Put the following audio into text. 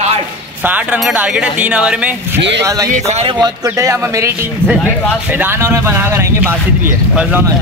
60 run का target है 3 over में। ये सारे बहुत कुट है यहाँ मेरी टीम से। मैदान और मैं बना कर आएंगे, बासित भी है।